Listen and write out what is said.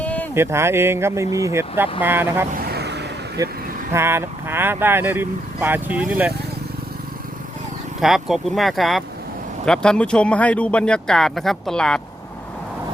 เห็ดหาเองครับไม่มีเห็ดรับมานะครับ เห็ดหาได้ในริมป่าชีนี่แหละ ครับขอบคุณมากครับ ครับท่านผู้ชมมาให้ดูบรรยากาศนะครับ ตลาด